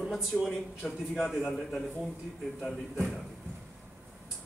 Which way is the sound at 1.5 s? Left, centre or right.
Centre.